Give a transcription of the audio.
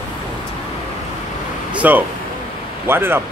So, why did I